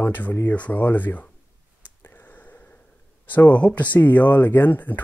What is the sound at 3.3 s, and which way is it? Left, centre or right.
Speech, left.